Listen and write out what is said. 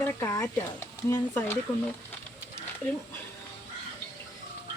ഭയങ്കര കാറ്റാണ്. ഞാൻ സൈഡിൽ കൊണ്ട് ഒരു.